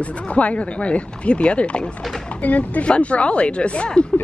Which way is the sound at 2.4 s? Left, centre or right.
Left.